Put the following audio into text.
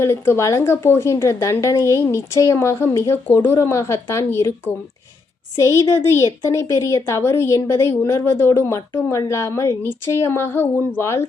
வழங்கப் போகின்ற தண்டனையை நிச்சயமாக மிக கொடூரமாகத்தான் இருக்கும். செய்தது எத்தனை பெரிய தவறு என்பதை உணர்வதோடு மட்டுமல்லாமல் நிச்சயமாக உன் வாழ்க்கை.